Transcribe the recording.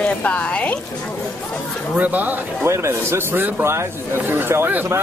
Ribeye. Ribeye. Wait a minute, is this a surprise that you were telling us about?